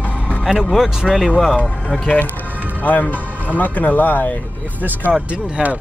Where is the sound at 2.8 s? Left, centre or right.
Left.